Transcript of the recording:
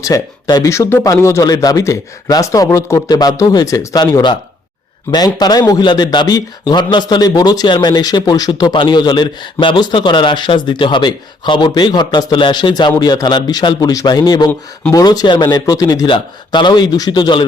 তাই বিশুদ্ধ পানীয় জলের দাবিতে রাস্তা অবরোধ করতে বাধ্য হয়েছে স্থানীয়রা। ব্যাংক পাড়ায় মহিলাদের দাবি, ঘটনাস্থলে বড় চেয়ারম্যান এসে পরিশুদ্ধ পানীয় জলের ব্যবস্থা করার আশ্বাস দিতে হবে। খবর পেয়ে ঘটনাস্থলে আসে জামুরিয়া থানার বিশাল পুলিশ বাহিনী এবং বড় চেয়ারম্যানের প্রতিনিধিরা। তারাও এই দূষিত জলের।